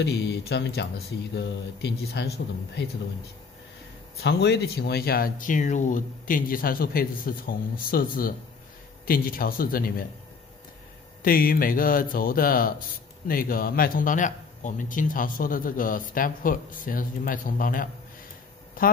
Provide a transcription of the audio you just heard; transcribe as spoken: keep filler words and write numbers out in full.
这里专门讲的是一个电机参数怎么配置的问题。常规的情况下，进入电机参数配置是从设置电机调试这里面，对于每个轴的那个脉冲当量，我们经常说的这个 step 实际上是就脉冲当量。它。